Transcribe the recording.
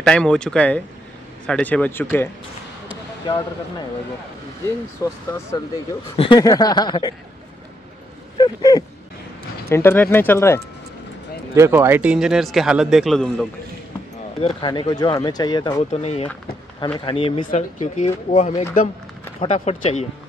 Time हो चुका है, 6:30 बज चुके हैं। क्या ऑर्डर करना है वैभव? जी स्वस्त असेल ते घेऊ। इंटरनेट नहीं चल रहा है। देखो IT engineers की हालत देख लो तुम लोग। इधर खाने को जो हमें चाहिए था वो तो नहीं है, हमें खानी है मिसल, क्योंकि वो हमें एकदम फटाफट चाहिए।